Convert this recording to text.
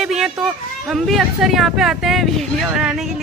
भी हैं, तो हम भी अक्सर यहाँ पे आते हैं वीडियो बनाने के लिए।